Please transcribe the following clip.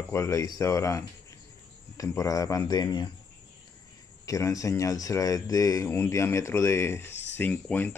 Cual la hice ahora en temporada de pandemia. Quiero enseñársela, es de un diámetro de 50.